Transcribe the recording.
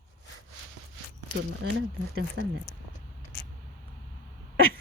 ต้นมะเอิญนะจังซั่นเนี่ย